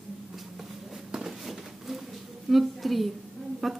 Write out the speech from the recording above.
Внутри под